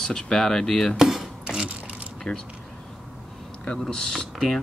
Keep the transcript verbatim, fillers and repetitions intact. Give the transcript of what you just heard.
Such a bad idea. Uh, who cares? Got a little stamp.